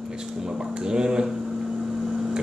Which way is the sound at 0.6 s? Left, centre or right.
Centre.